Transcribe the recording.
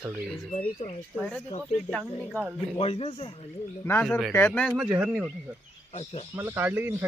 इस बार ही तो आज तो काफी टंग निकाल रही। पॉइजनस है ना सर, कहते हैं इसमें जहर नहीं होता सर। अच्छा, मतलब काट लेगी।